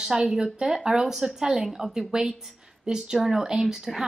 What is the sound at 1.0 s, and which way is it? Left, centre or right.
Speech, centre.